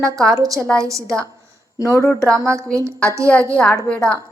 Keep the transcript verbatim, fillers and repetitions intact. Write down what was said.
Car ಚಲಾಯಿಸಿದ. ನೋಡು drama queen, ಅತಿಯಾಗಿ ಆಡ್ಬೇಡ.